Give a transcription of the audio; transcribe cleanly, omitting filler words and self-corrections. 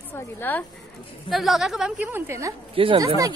सरी ल, तर लगाएको भए पनि के पनि हुन्थेन। के जान्दैन।